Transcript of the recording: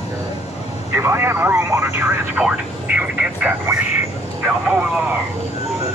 If I had room on a transport, you'd get that wish. Now move along.